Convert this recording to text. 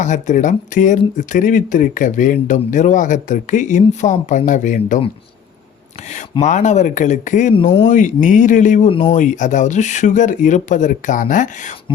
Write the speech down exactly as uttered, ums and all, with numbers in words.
நிர்வாகத்திடம் தேர் தெரிவித்திருக்க வேண்டும். நிர்வாகத்திற்கு இன்ஃபார்ம் பண்ண வேண்டும். மாணவர்களுக்கு நோய், நீரிழிவு நோய், அதாவது சுகர் இருப்பதற்கான.